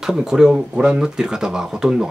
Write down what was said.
多分これをご覧になっている方はほとんどが